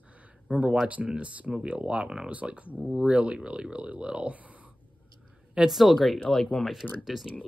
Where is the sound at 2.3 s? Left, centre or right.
Right.